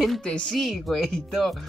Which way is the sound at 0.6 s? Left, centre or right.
Centre.